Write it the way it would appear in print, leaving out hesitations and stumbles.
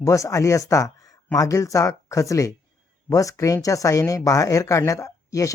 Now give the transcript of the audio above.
बस आली असता मागील चाक खचले. बस क्रेनच्या साहाय्याने बाहेर काढण्यात यश.